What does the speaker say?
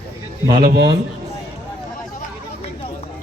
ভালো বল।